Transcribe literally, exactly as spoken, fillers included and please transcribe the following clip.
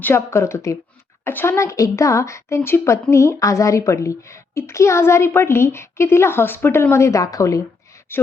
जप करत होते. अचानक एकदा त्यांची पत्नी आजारी पडली. इतकी आजारी पडली की तिला हॉस्पिटलमध्ये दाखवले.